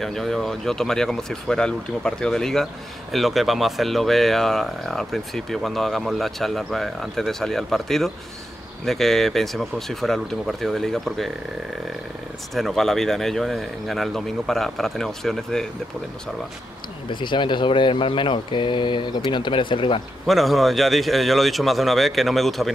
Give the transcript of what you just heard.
Yo tomaría como si fuera el último partido de liga, es lo que vamos a hacerlo ver al principio cuando hagamos la charla antes de salir al partido, de que pensemos como si fuera el último partido de liga, porque se nos va la vida en ello, en ganar el domingo para tener opciones de podernos salvar. Precisamente sobre el Mar Menor, ¿qué opinión te merece el rival? Bueno, ya dije, yo lo he dicho más de una vez que no me gusta opinar.